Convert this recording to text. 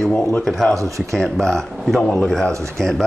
You won't look at houses you can't buy. You don't want to look at houses you can't buy.